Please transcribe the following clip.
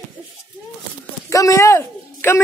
Come here. Come.